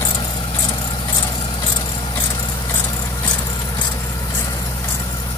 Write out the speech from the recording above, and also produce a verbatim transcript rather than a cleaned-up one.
(no speech)